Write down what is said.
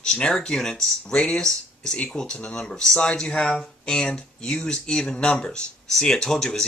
Generic units, radius is equal to the number of sides you have, and use even numbers. See, I told you it was